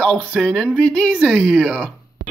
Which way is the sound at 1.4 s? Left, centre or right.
Centre.